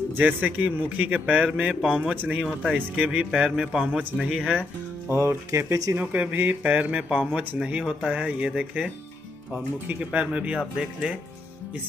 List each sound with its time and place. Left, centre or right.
0.2 s a man's voice: right
5.1 s speech: right
5.9 s speech: right; by 11.1 s centre